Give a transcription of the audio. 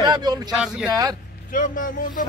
Mənim yolumu kəssinlər. Sən mənim onda.